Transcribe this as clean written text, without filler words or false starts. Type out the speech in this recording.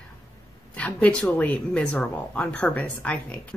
Habitually miserable on purpose, I think.